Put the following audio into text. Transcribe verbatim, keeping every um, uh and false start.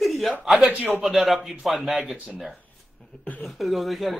Yep. I bet you opened that up, you'd find maggots in there. No, they can't.